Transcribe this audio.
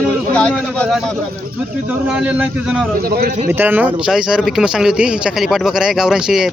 दूध पीत धरून आलेलं नाही ते जनावर. मित्रांनो, 40,000 रुपये किंमत सांगली होती. हिच्या खाली पाठबकर आहे, गावरान शेळी आहे.